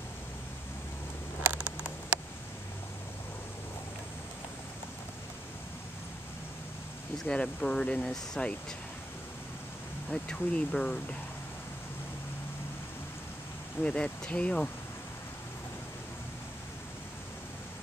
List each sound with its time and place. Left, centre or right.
1.4 s a sound: right
7.2 s speech: centre
10.0 s speech: centre
13.8 s speech: centre